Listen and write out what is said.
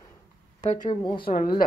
Bedroom walls are a little